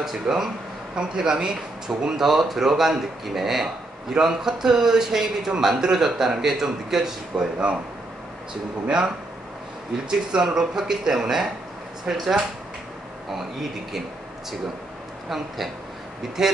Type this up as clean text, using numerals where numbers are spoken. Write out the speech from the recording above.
지금 형태감이 조금 더 들어간 느낌의 이런 커트 쉐입이 좀 만들어졌다는 게 좀 느껴지실 거예요. 지금 보면 일직선으로 폈기 때문에 살짝 이 느낌, 지금 형태 밑에.